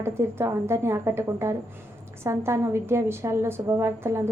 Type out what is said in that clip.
తీరుతో అందరినీ ఆకట్టుకుంటారు. సంతానం, విద్యా విషయాలలో శుభవార్తలు.